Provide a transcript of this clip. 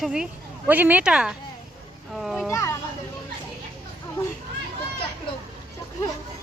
ছবি ওই যে মেয়েটা। ও।